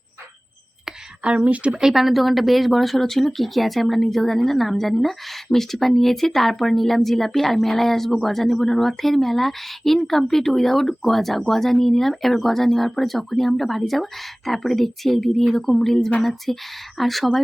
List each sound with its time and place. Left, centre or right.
1.2 s speech: right
1.8 s speech: centre